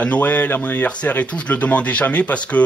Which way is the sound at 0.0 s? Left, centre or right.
Left.